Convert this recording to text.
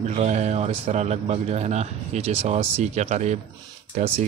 मिल रहा है। और इस तरह लगभग जो है ना ये 680 के करीब 81।